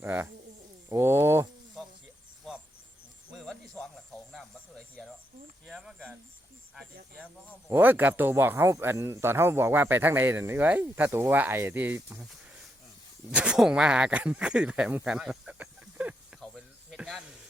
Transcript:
เออ โอ้ ท้องเสียพร้อม มื้อวันที่ 2 ล่ะเข้าห้องน้ำบักเท่าไหร่เที่ยเนาะ เสียมันก็อาจจะเสียเพราะเฮา โอ้ย กับตัวบอกเฮา อันตอนเฮาบอกว่าไปทางไหนนั่นเอ้ย ถ้าตัวว่าไอ้ที่ ส่งมาหากัน คือไปเหมือนกัน เขาไปเฮ็ดงาน